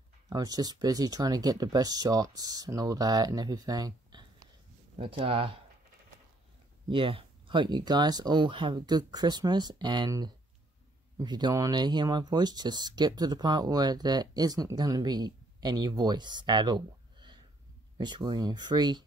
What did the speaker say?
I was just busy trying to get the best shots and all that and everything. But yeah, hope you guys all have a good Christmas, and if you don't want to hear my voice, just skip to the part where there isn't going to be any voice at all. Which will be in 3,